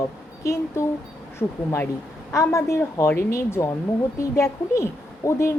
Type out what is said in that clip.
কিন্তু সুকুমারী, আমাদের হরেনের জন্ম হতেই দেখোনি ওদের।